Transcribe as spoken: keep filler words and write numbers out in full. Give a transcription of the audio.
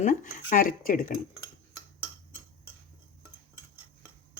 അരച്ചെടുക്കണം.